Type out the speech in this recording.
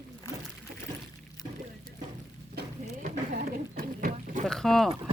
ปลาข้อ